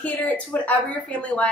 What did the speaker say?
Cater it to whatever your family likes.